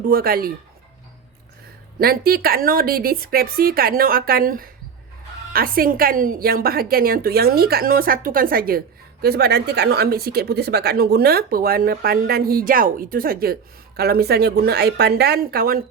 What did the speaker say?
Dua kali. Nanti Kak Noh di deskripsi, Kak Noh akan asingkan yang bahagian yang tu. Yang ni Kak Noh satukan saja. Okay, sebab nanti Kak Noh ambil sikit putih sebab Kak Noh guna pewarna pandan hijau. Itu saja. Kalau misalnya guna air pandan, kawan.